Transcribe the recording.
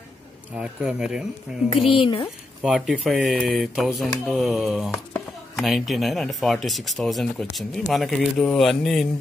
Aquamarine green. 45,099 అంటే 46,000కి వచ్చింది మనకి. వీడు అన్ని.